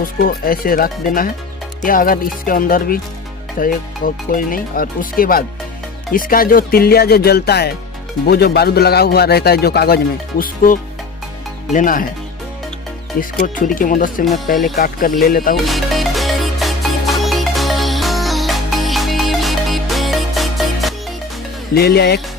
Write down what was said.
उसको ऐसे रख देना है, या अगर इसके अंदर भी चाहिए और कोई नहीं। और उसके बाद इसका जो तिलिया जो जलता है, वो जो बारूद लगा हुआ रहता है जो कागज़ में, उसको लेना है। इसको छुरी की मदद से मैं पहले काट कर ले लेता हूँ। ले लिया एक।